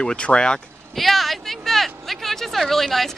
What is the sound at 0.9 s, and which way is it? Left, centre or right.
Speech, centre.